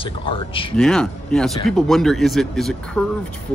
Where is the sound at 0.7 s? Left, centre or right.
Centre.